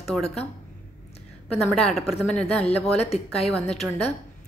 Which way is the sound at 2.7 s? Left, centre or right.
Left.